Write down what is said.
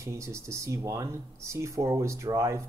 Changes to C1. C4 was derived.